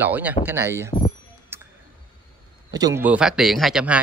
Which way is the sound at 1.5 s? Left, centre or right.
Centre.